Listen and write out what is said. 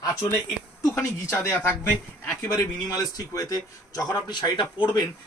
আঁচলে একটুখানি গিচা দেয়া থাকবে, একেবারে মিনিমালিস্টিক ওয়েতে। যখন আপনি শাড়িটা পরবেন,